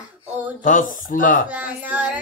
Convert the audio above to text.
تصلى. نارا.